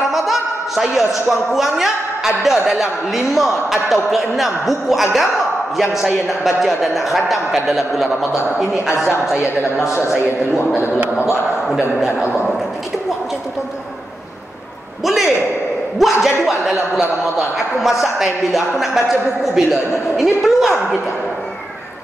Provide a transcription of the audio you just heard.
Ramadan, saya sekurang-kurangnya ada dalam 5 atau ke-6 buku agama yang saya nak baca dan nak khatamkan dalam bulan Ramadan. Ini azam saya dalam masa saya terluang dalam bulan Ramadan. Mudah-mudahan Allah berkati. Kita buat macam tu tuan-tuan. Boleh buat jadual dalam bulan Ramadan. Aku masak time bila, aku nak baca buku bila. Ini peluang kita.